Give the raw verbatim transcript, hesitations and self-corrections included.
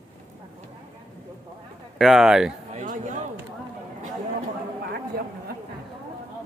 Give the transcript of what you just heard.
Rồi. Rồi vô. Vô.